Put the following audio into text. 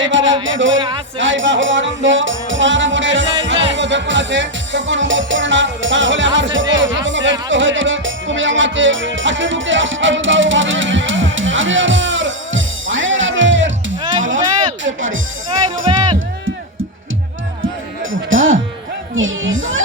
বা মধুর, নাই বা হলো আনন্দ, তোমার মনের আনন্দ যখন আছে তখন অনুমত করো না, তাহলে আমার সকল সাধনা ব্যর্থ হয়ে যাবে। তুমি আমাকে হাসি মুখে আশ্বাস দাও ভাবি, আমি আমার মায়ের আদেশ পালন করতে পারি। মুক্তা।